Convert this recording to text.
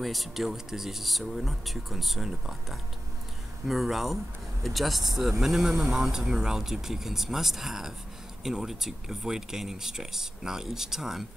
Ways to deal with diseases, so we're not too concerned about that. Morale adjusts the minimum amount of morale duplicants must have in order to avoid gaining stress. Now each time